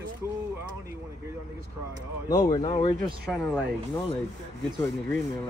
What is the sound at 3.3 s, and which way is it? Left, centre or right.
Speech, centre.